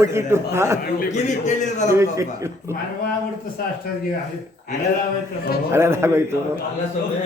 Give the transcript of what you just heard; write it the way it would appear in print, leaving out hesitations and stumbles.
Bucket. ಕಿವಿ ಕೇಳಿಲ್ವಲ್ಲ ಪಾಪ. ಮರವಾಗ್ಬಿಡ್ತು sir ಅಷ್ಟೊತ್ತಿಗೆ, ಹಳೇದಾಗೋಯ್ತು. ಹಳೇದಾಗೋಯ್ತು. ಅಲ್ಲ ಸ್ವಾಮಿ.